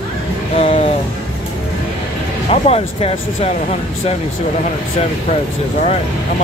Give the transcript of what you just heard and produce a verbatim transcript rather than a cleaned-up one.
Uh, I'll probably just cash this out at a hundred seventy and see what a hundred seventy credits is. All right. I'm